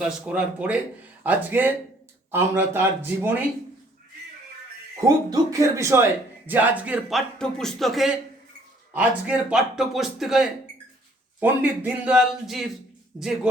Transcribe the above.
প্রকাশ করার পরে আজকে আমরা তার জীবনী, খুব দুঃখের বিষয় যে আজকের পাঠ্যপুস্তকে পণ্ডিত দীনদয়ালজির যে